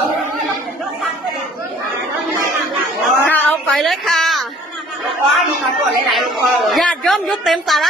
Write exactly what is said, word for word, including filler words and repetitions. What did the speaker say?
ค่ะเอาไปเลยค่ะ ญาติโยมอยุเต็มศาลา